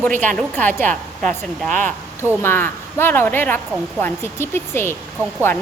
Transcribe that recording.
บริการลูกค้าจากลาซาด้าโทรมาว่าเราได้รับของขวัญสิทธิพิเศษของขวัญ